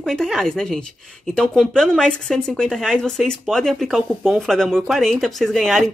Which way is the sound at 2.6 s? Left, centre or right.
Centre.